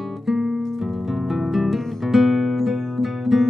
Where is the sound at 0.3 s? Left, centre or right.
Centre.